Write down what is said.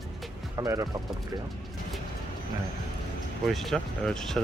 카메라를 바꿔볼게요. 네, 보이시죠? 여기 주차.